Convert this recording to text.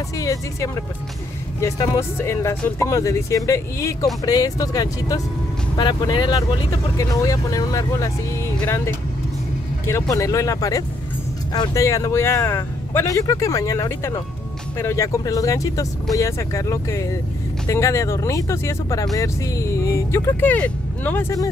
Sí, es diciembre, pues ya estamos en las últimas de diciembre y compré estos ganchitos para poner el arbolito porque no voy a poner un árbol así grande. Quiero ponerlo en la pared. Ahorita llegando voy a... Bueno, yo creo que mañana, ahorita no. Pero ya compré los ganchitos. Voy a sacar lo que tenga de adornitos y eso para ver si... Yo creo que no va a ser necesario.